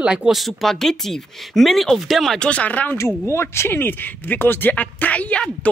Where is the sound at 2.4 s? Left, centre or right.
Centre.